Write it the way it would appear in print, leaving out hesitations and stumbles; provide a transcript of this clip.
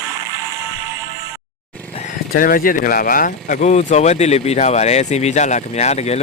Channel မှာရှိတဲ့မင်္ဂလာပါ။အခု software တစ်လေးပေးထားပါတယ်အဆင်ပြေကြလားခင်ဗျာ။တကယ်။